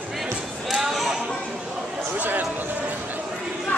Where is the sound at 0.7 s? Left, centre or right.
Centre.